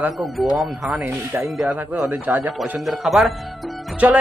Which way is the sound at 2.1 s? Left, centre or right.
Right.